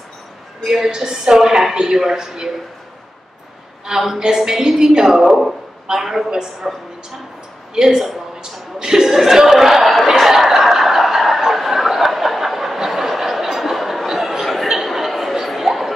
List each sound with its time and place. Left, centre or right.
0.7 s a woman's voice: centre
0.9 s music: centre
4.2 s music: centre
6.7 s a woman's voice: centre
7.7 s speech: centre
8.4 s a sound: centre